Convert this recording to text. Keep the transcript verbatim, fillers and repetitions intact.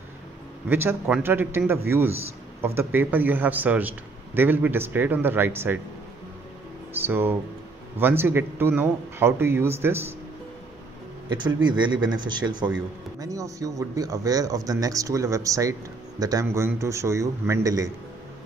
which are contradicting the views of the paper you have searched. They will be displayed on the right side. So once you get to know how to use this, it will be really beneficial for you. Many of you would be aware of the next tool website that I am going to show you, Mendeley.